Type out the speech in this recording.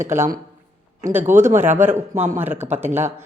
இருக்கலாம். இந்த கோதுமை ரவர் உப்புமா மாதிரி இருக்குது பார்த்தீங்களா?